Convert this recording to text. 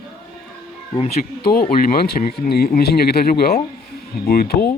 음식도 올리면 재밌는 음식 얘기도 해주고요. 물도.